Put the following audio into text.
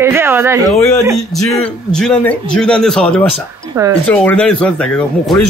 じゃあ何？俺が十何年育てました。いつも俺なりに育てたけど、もうこれ以